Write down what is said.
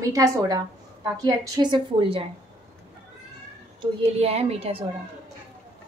मीठा सोडा, ताकि अच्छे से फूल जाए। तो ये लिया है मीठा सोडा।